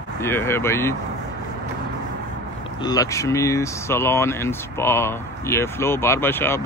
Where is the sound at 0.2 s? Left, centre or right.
Centre.